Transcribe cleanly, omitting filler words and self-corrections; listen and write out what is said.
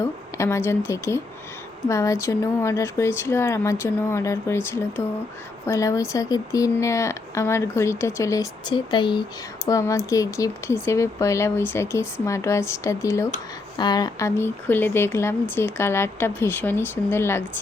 Amazon থেকে। বাবার জন্যও অর্ডার করেছিল আর আমার জন্যও অর্ডার করেছিল। তো পয়লা বৈশাখের দিন আমার ঘড়িটা চলে এসছে, তাই ও আমাকে গিফট হিসেবে পয়লা বৈশাখে স্মার্ট ওয়াচটা দিল। আর আমি খুলে দেখলাম যে কালারটা ভীষণই সুন্দর লাগছে।